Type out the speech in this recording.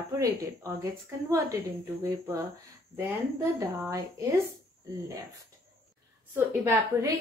Evaporated or gets converted into vapor, then the dye is left. So evaporation.